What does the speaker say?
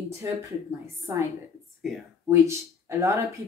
Interpret my silence. Yeah. Which a lot of people.